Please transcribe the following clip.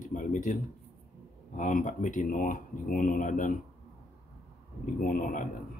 M al mete l. Ah, m pa t mete non an. Li gen yon non ladan l. Li gen yon non ladan l.